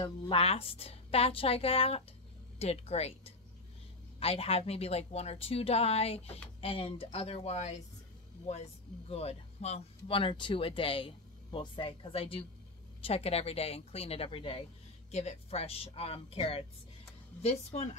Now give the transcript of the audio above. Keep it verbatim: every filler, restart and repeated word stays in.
The last batch I got did great. I'd have maybe like one or two die, and otherwise was good. Well, one or two a day, we'll say, 'cause I do check it every day and clean it every day, give it fresh, um, carrots. This one